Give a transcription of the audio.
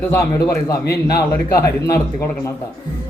സ്വാമിയോട് പറയും, സ്വാമി ഇന്ന ആളൊരു കാര്യം നടത്തി കൊടുക്കണം കേട്ടോ.